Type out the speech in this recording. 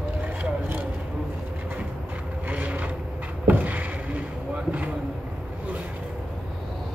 (no speech)